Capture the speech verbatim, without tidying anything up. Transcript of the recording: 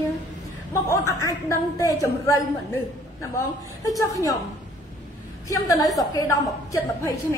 បងប្អូនអត់អាចដឹងទេជម្រៅមនុស្សណាបង។ ហើយចុះខ្ញុំខ្ញុំទៅនៅស្រុកគេដល់មកជិតម្ភៃឆ្នាំ។